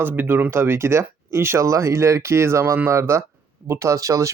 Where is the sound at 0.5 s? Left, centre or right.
Right.